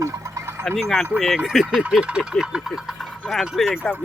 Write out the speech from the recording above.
อันนี้งานตัวเอง งานตัวเองครับ